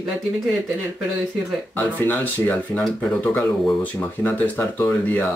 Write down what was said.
La tiene que detener, pero decirle... Al final sí, al final, pero toca los huevos. Imagínate estar todo el día.